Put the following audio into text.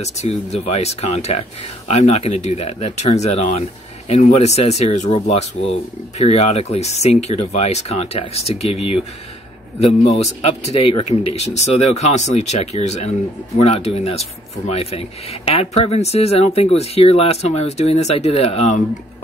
To device contact. I'm not going to do that. That turns that on. And what it says here is Roblox will periodically sync your device contacts to give you the most up-to-date recommendations. So they'll constantly check yours, and we're not doing that for my thing. Ad preferences, I don't think it was here last time I was doing this. I did a